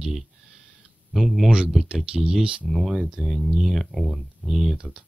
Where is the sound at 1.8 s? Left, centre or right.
Centre.